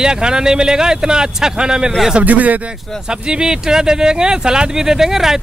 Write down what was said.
खाना नहीं मिलेगा, इतना अच्छा खाना मिल रहा है। सब्जी भी देते हैं एक्स्ट्रा? सब्जी भी एक्स्ट्रा दे देंगे, सलाद भी दे देंगे, रायता।